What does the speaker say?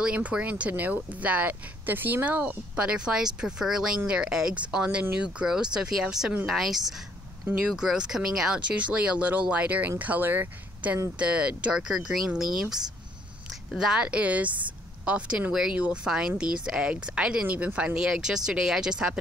Really important to note that the female butterflies prefer laying their eggs on the new growth. So if you have some nice new growth coming out, it's usually a little lighter in color than the darker green leaves. That is often where you will find these eggs. I didn't even find the eggs yesterday. I just happened